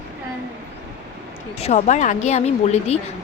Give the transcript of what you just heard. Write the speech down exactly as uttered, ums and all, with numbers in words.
সবার আগে আমি বলে দিই।